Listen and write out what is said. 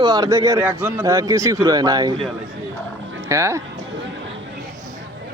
অর্ধেকের কিছুই ফুরায় নাই। হ্যাঁ।